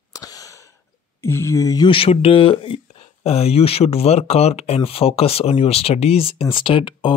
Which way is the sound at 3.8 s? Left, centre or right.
Left.